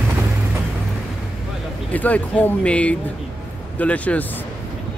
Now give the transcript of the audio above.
It's like homemade, delicious.